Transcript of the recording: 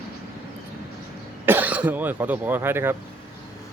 โอ้ยขอตัวขออภัยด้วยครับ